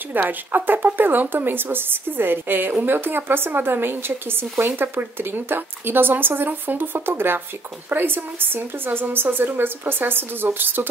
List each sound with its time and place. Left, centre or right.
0.1 s speech: right